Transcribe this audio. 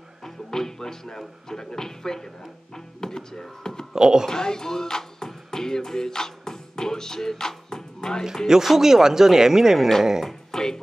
6 7ឆ្នាំចរិតងឹត fake ណា Bitch ass. I will be a bitch bullshit my. 이 hook이 완전히 에미넴이네. Fake.